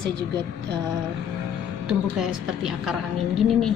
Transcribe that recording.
Juga tumbuh kayak seperti akar angin gini nih.